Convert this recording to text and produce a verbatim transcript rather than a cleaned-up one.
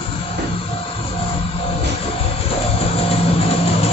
(no speech)